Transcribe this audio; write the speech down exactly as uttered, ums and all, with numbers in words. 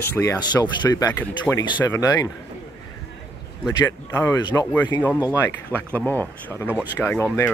Ourselves too back in twenty seventeen. Le Jet d'Eau is not working on the lake, Lac Léman. So I don't know what's going on there.